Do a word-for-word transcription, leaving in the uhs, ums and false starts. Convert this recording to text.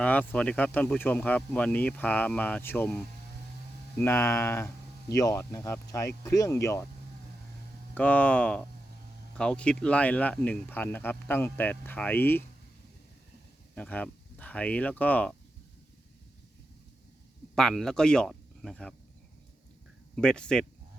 ครับสวัสดีครับท่านผู้ชมครับ วันนี้พามาชม นาหยอดนะครับ ใช้เครื่องหยอด ก็ เขาคิดไร่ละ หนึ่งพันนะครับ ตั้งแต่ไถ นะครับ ไถแล้วก็ ปั่นแล้วก็หยอดนะครับ เบ็ดเสร็จ